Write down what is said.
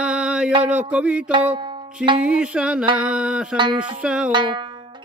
喜びと小さな寂しさを。